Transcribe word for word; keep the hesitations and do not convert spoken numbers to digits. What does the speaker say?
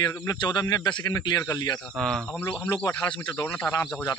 मतलब चौदह मिनट दस सेकंड में क्लियर कर लिया था। हाँ। अब हम लोग हम लोग को अठारह मीटर दौड़ना था, आराम से हो जाता।